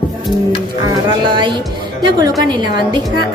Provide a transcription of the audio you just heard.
Agarrarla de ahí, la colocan en la bandeja.